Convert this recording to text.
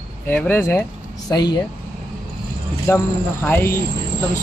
Average है, सही है, एकदम हाई मतलब।